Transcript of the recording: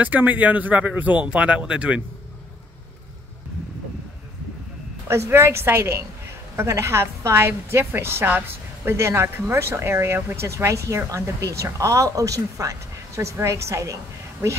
Let's go meet the owners of Rabbit Resort and find out what they're doing. Well, it's very exciting. We're going to have 5 different shops within our commercial area, which is right here on the beach. They're all oceanfront, so it's very exciting. We